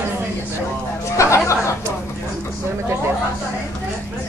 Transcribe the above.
Voy a meter dedo.